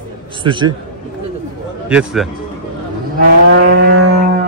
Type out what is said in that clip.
Sutichi? 7ta.